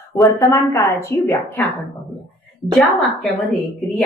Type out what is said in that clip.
वर्तमान काळाची व्याख्या आपण पाहूया. ज्या वाक्यामध्ये क्रिया